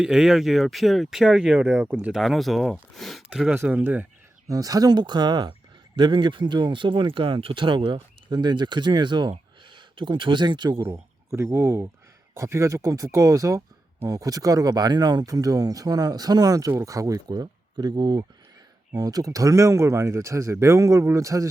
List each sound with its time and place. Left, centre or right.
0.0 s speech: centre
1.2 s speech: centre
1.7 s speech: right
2.1 s speech: centre
3.2 s speech: centre
3.7 s speech: right
4.4 s speech: right
8.3 s speech: right
10.3 s speech: right
10.8 s speech: right
18.9 s speech: right